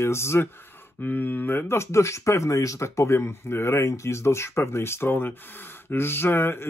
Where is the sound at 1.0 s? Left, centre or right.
Left.